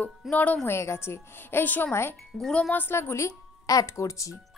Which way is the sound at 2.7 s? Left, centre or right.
Left.